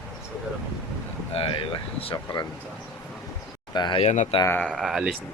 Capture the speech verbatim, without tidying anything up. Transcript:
Aywa, shukran. Ta, ayan at ah, aalis.